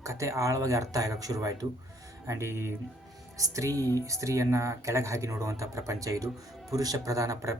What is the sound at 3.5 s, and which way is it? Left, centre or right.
A man's voice, right.